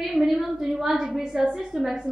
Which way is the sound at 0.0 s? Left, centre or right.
Centre.